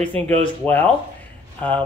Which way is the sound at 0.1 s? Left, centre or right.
Right.